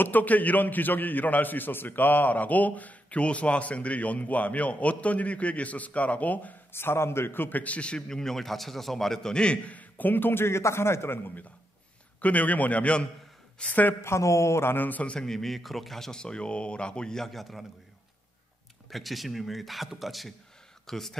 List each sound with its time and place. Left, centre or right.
0.0 s a man's voice: left
6.7 s a man's voice: left
7.6 s speech: left
9.8 s a man's voice: left
12.2 s a man's voice: left
14.0 s a man's voice: left
14.6 s a man's voice: left
14.9 s a man's voice: left
15.1 s speech: centre
18.9 s speech: centre